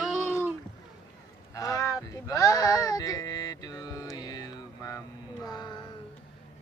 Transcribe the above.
Happy birthday to you, Mama.